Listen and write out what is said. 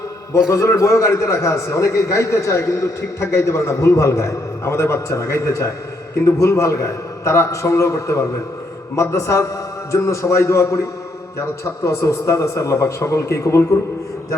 গজলের বইও গাড়িতে রাখা আছে। অনেকে গাইতে চায় কিন্তু ঠিকঠাক গাইতে পারে না, ভুলভাল গায়। আমাদের বাচ্চারা গাইতে চায় কিন্তু ভুলভাল গায়, তারা সংগ্রহ করতে পারবেন। মাদ্রাসার জন্য সবাই দোয়া করি, যারা ছাত্র আছে, ওস্তাদ আছে, আল্লাহ পাক সকলকেই কবুল করুক। যারা।